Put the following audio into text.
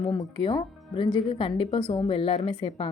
ரொம்ப முக்கியம். பிரிஞ்சுக்கு கண்டிப்பாக சோம்பு எல்லாருமே சேர்ப்பாங்க.